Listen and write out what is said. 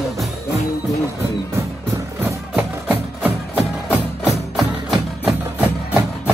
Daniel Goldstein.